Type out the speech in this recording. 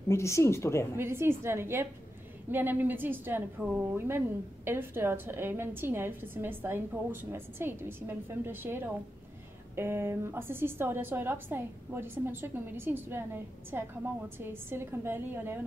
Medicinstuderende? Medicinstuderende, jep. Jeg er nemlig medicinstuderende på imellem 11. Og imellem 10. og 11. semester inde på Aarhus Universitet, det vil sige mellem 5. og 6. år. Og så sidste år, der så jeg et opslag, hvor de simpelthen søgte nogle medicinstuderende til at komme over til Silicon Valley og lave.